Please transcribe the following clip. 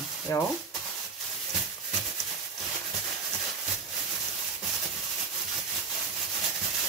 Jo.